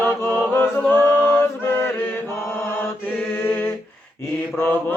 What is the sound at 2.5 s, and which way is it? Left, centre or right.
Mantra, left.